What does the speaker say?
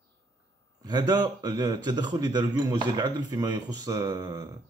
هذا التدخل اللي دار اليوم وزير العدل فيما يخص.